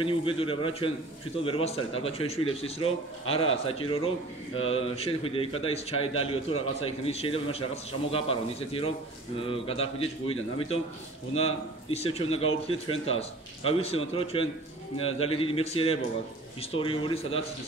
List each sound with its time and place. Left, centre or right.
0.0 s a man's voice: centre